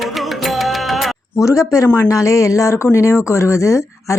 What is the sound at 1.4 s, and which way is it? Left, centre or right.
A man's voice, left.